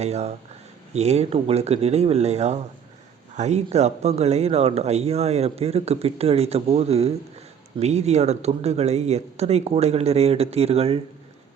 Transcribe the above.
ஏன் உங்களுக்கு நினைவில்லையா? 5 அப்பங்களை நான் 5000 பேருக்குப் பிட்டு அளித்தபோது மீதியான துண்டுகளை எத்தனை கூடைகள் நிறைய எடுத்தீர்கள்?